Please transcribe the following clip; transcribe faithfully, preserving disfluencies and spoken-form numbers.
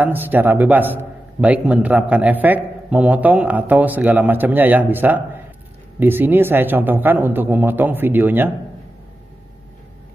Secara bebas, baik menerapkan efek, memotong atau segala macamnya ya bisa. Di sini saya contohkan untuk memotong videonya.